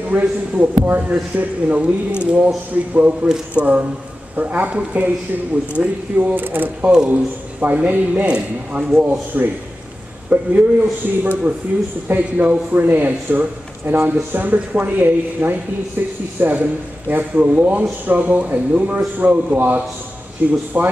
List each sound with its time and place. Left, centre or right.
0.1 s speech: right
6.8 s speech: centre
7.6 s speech: right
9.3 s speech: right
20.4 s speech: right